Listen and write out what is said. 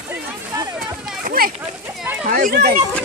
हाय।